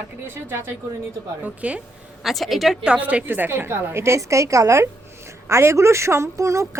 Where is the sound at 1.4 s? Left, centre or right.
Centre.